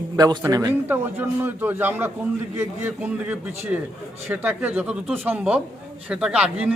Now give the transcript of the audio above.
ব্যবস্থা নেবেন? ট্রেনিংটা ওই জন্যই তো যে আমরা কোন দিকে গিয়ে কোন দিকে পিছিয়ে, সেটাকে যত দ্রুত সম্ভব সেটাকে আগিয়ে।